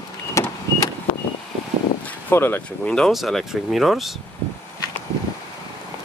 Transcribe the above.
4 electric windows, electric mirrors.